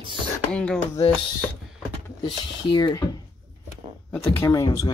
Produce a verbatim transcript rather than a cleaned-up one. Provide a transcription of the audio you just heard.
Angle this, this here. But the camera angle's good.